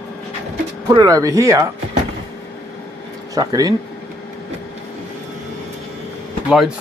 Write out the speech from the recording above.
Put it over here, chuck it in, loads.